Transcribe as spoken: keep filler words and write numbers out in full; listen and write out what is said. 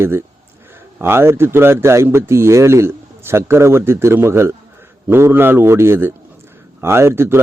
ஆயிரத்தி தொள்ளாயிரத்தி ஐம்பத்தி ஏழில் சக்கரவர்த்தி திருமகள் நூறு நாள் ஓடியது. ஆயிரத்தி தொள்ளாயிரத்தி.